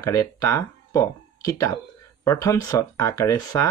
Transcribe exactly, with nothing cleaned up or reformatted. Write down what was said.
আকাৰে তা প কিতাপ। প্ৰথম চত আকাৰে চা।